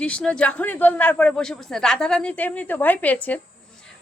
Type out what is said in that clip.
কৃষ্ণ যখনই দোলনার পরে বসে পড়ছেন, রাধারানী তো এমনিতে ভয় পেয়েছেন।